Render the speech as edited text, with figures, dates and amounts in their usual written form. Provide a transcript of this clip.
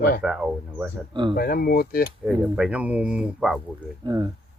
ไปเอานะว่าซั่น เออ ไปน้ำหมู่ติ เออ อยากไปนำหมู่ หมู่ฟ้าวพูดเลย เออ